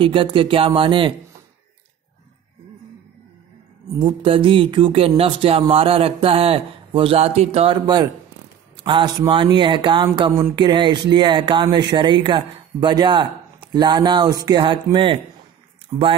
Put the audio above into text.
हकीकत के क्या माने। मुब्तदी चूँकि नफ्स अम्मारा रखता है, वो ज़ाती तौर पर आसमानी अहकाम का मुनकिर है, इसलिए अहकाम शरई का बजा लाना उसके हक़ में।